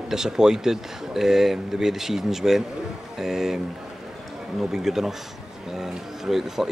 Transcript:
Disappointed the way the seasons went, not been good enough throughout the